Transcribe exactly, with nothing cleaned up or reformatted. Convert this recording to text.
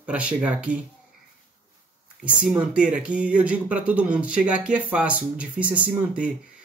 Para chegar aqui e se manter aqui. Eu digo para todo mundo, chegar aqui é fácil, o difícil é se manter.